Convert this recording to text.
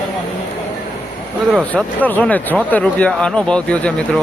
મિત્રો, 1776 રૂપિયા આનો ભાવ થયો છે મિત્રો.